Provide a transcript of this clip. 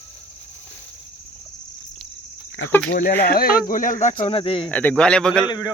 आता गोल्याला, अय, गोल्याला दाखव ना ते. ते गोल्या बघल.